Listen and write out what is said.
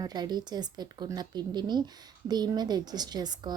Ready చేసి పెట్టుకున్న పిండిని దీని మీద అడ్జస్ట్ చేసుకోవాలి.